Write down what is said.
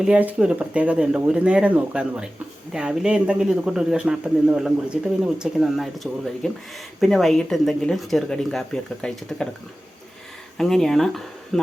വെള്ളിയാഴ്ചയ്ക്ക് ഒരു പ്രത്യേകതയുണ്ട്, ഒരു നേരം നോക്കാമെന്ന് പറയും. രാവിലെ എന്തെങ്കിലും ഇത് കൊണ്ട് ഒരു കഷ്ണം അപ്പം നിന്ന് വെള്ളം കുടിച്ചിട്ട് പിന്നെ ഉച്ചയ്ക്ക് നന്നായിട്ട് ചോറ് കഴിക്കും. പിന്നെ വൈകിട്ട് എന്തെങ്കിലും ചെറുകടിയും കാപ്പിയൊക്കെ കഴിച്ചിട്ട് കിടക്കും. അങ്ങനെയാണ്.